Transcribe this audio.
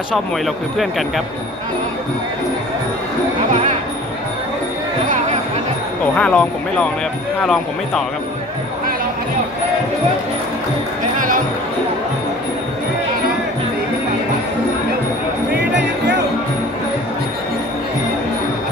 ชอบมวยเราคือเพื่อนกันครับ โอ้5 รองผมไม่ลองนะครับ5 รองผมไม่ต่อครับ